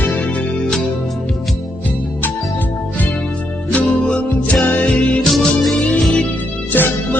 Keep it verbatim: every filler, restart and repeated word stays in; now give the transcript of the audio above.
ลืม ดวงใจ ดวงนี้ จะไม